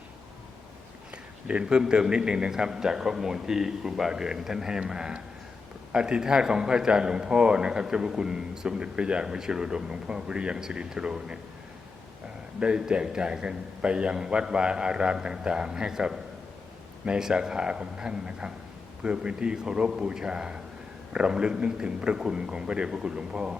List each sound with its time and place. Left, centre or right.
1.5 s a man's voice: right
12.5 s a man's voice: centre